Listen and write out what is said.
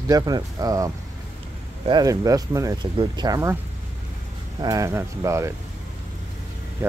Definite bad investment. It's a good camera, and that's about it.